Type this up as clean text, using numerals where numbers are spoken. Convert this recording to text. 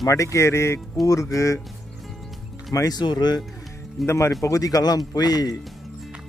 மடிக்கேரி, கூர்கு, மைசூர் இந்த மாதிரி பகுதிக்கெல்லாம் போய்.